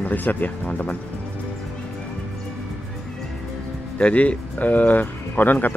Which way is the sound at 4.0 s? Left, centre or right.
Left.